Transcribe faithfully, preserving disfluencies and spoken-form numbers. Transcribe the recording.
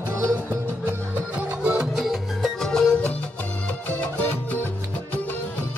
(no speech)